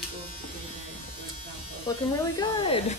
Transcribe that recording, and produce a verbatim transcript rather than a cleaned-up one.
Looking really good.